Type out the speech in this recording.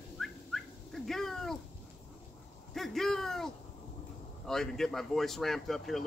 Good girl. Good girl. I'll even get my voice ramped up here a little.